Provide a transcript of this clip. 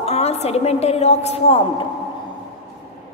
Are sedimentary rocks formed?